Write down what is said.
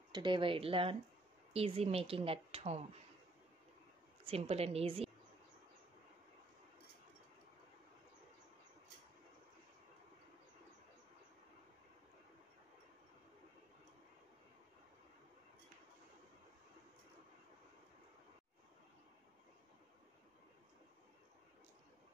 Today we learn easy making at home. Simple and easy.